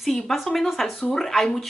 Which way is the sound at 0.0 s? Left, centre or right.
Centre.